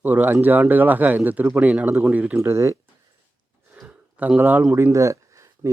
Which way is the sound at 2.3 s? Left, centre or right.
Right.